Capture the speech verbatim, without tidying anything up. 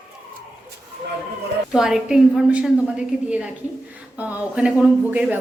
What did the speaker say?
তো আরেকটা ইনফরমেশান তোমাদেরকে দিয়ে রাখি, ওখানে কোনো ভোগের।